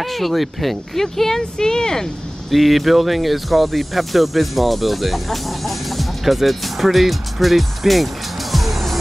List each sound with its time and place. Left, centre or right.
0.0 s speech: centre
1.4 s speech: left
2.5 s speech: centre